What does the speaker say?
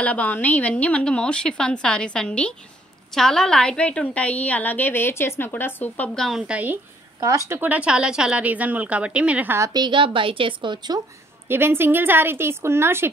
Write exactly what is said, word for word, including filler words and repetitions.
బాగున్నాయి. ఇవన్నీ మనకి మౌస్ షిఫాన్ శారీస్ అండి. చాలా లైట్ వెయిట్ ఉంటాయి, అలాగే వేర్ చేసినా కూడా సూపర్గా ఉంటాయి. కాస్ట్ కూడా చాలా చాలా రీజనబుల్ కాబట్టి మీరు హ్యాపీగా బై చేసుకోవచ్చు. ఈవెన్ సింగిల్ శారీ తీసుకున్నా షిప్.